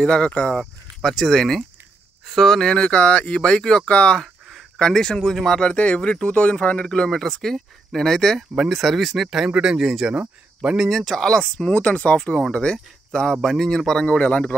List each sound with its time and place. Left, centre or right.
0.0 s speech: centre
0.6 s speech: centre
2.7 s speech: left
7.1 s speech: centre
8.4 s speech: centre
10.9 s speech: centre
11.1 s speech: centre
11.7 s speech: left
13.3 s speech: centre
14.0 s speech: left